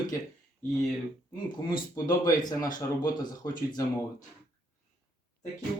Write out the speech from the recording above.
І, ну, комусь сподобається наша робота, захочуть замовити. Такі.